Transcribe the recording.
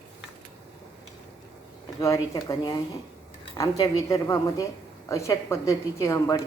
ज्वारीच्या कण्या आहे. आमच्या विदर्भामध्ये अशाच पद्धतीचे अंबाडी.